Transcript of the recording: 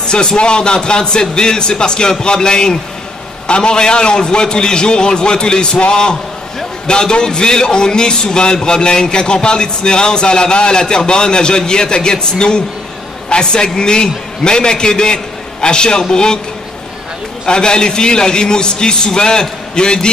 Ce soir, dans 37 villes, c'est parce qu'il y a un problème. À Montréal, on le voit tous les jours, on le voit tous les soirs. Dans d'autres villes, on nie souvent le problème. Quand on parle d'itinérance à Laval, à Terrebonne, à Joliette, à Gatineau, à Saguenay, même à Québec, à Sherbrooke, à Valleyfield, à Rimouski, souvent, il y a un